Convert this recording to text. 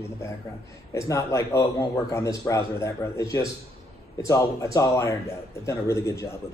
In the background. It's not like, oh, it won't work on this browser or that browser. It's just, it's all ironed out. They've done a really good job with